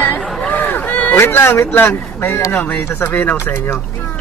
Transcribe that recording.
Wait lang, wait lang. May sasabihin ako sa inyo.